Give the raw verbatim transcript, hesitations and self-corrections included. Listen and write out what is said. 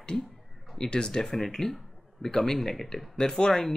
It is definitely becoming negative. Therefore, I